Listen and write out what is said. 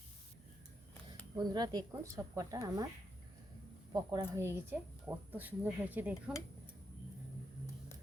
বন্ধুরা দেখুন, সব কটা আমার পকোড়া হয়ে গেছে, কত সুন্দর হয়েছে দেখুন।